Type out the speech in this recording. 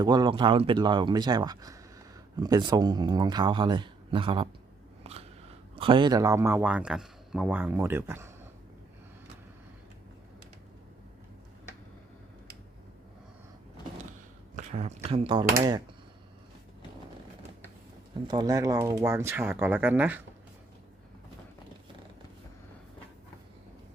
ว่ารองเท้ามันเป็นรอยไม่ใช่ว่ะ มันเป็นทรงของรองเท้าเขาเลยนะครับ โอเคเดี๋ยวเรามาวางกัน มาวางโมเดลกัน ครับขั้นตอนแรก เราวางฉากก่อนแล้วกันนะ